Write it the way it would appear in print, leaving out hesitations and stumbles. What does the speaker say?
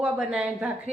બનાવ્યા, ભાખરી.